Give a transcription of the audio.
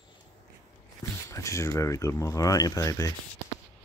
She's a very good mother, aren't you, baby?